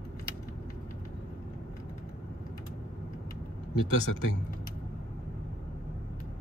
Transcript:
Meter setting.